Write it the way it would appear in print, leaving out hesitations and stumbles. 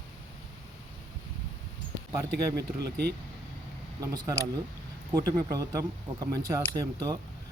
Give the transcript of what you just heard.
పాత్రికేయ మిత్రులకి నమస్కారాలు. కూటమి ప్రభుత్వం ఒక మంచి ఆశయంతో.